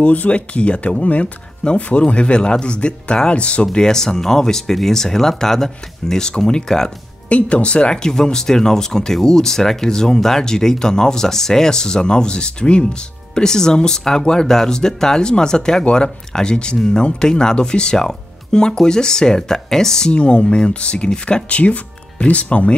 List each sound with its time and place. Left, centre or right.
0.0 s speech: left
3.7 s speech: centre
7.2 s speech: left; by 20.1 s centre
20.1 s speech: left
21.5 s speech: left